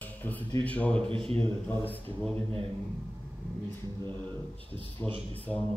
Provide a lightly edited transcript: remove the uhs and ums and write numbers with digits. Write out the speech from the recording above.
Što se tiče ove 2020. godine, mislim da ćete se složiti sa mnom.